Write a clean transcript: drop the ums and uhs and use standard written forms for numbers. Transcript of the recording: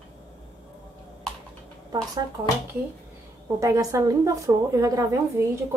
Passa a cola aqui. Vou pegar essa linda flor. Eu já gravei um vídeo.